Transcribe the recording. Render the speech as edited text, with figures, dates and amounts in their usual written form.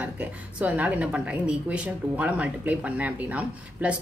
இருக்குது. ஸோ அதனால் என்ன பண்ணுறேன், இந்த ஈக்குவேஷன் டூவால் மல்டிப்ளை பண்ணேன் அப்படின்னா ப்ளஸ்.